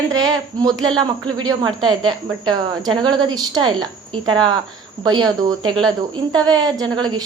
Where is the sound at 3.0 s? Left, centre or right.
Centre.